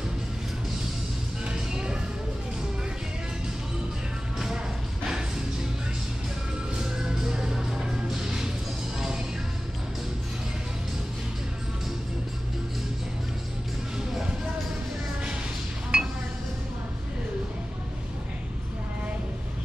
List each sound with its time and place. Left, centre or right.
1.4 s music: centre
6.8 s music: centre
15.9 s clink: centre